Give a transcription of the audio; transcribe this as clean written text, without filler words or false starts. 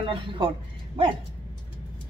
Mejor. Bueno.